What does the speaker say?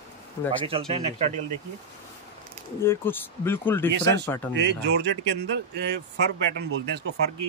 आगे चलते हैं, नेक्स्ट आर्टिकल देखिए। ये कुछ बिल्कुल डिफरेंट पैटर्न ये जॉर्जेट के अंदर फर पैटर्न बोलते हैं इसको, फर की।